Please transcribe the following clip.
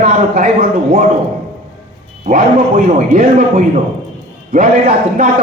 கரை புரண்டு ஓடும், வறுமை போயிடும், ஏழ்மை போயிடும், வேலையில்லா திண்டாட்டம்.